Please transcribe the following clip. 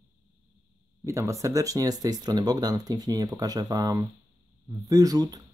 Witam Was serdecznie, z tej strony Bogdan. W tym filmie pokażę Wam wyrzut.